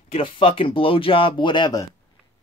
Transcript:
Get a fucking blowjob, whatever.